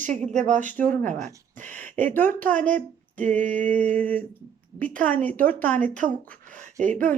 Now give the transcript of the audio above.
Şekilde başlıyorum hemen. 4 tane tavuk böyle.